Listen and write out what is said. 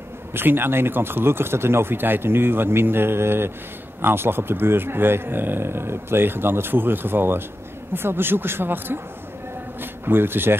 Misschien aan de ene kant gelukkig dat de noviteiten nu wat minder aanslag op de beurs plegen dan dat vroeger het geval was. Hoeveel bezoekers verwacht u? Moeilijk te zeggen.